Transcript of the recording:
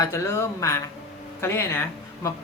เราจะเริ่มมาเขาเรียกอะไรนะมา